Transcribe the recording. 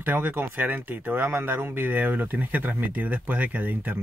Tengo que confiar en ti. Te voy a mandar un video y lo tienes que transmitir después de que haya internet.